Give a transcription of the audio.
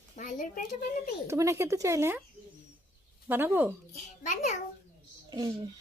আলুর পরোটা বানাবে? তুমি না খেতে চাইলে বানাবো? বানাও। এই।